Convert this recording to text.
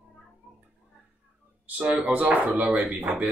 So I was after a low ABV beer.